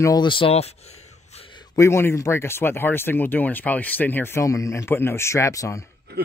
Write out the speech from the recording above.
All this off, we won't even break a sweat. The hardest thing we're doing is probably sitting here filming and putting those straps on.